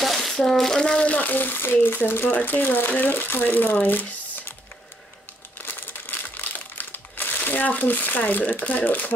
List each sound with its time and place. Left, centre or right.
0.0 s speech: centre; by 3.7 s left
5.7 s crumpling: left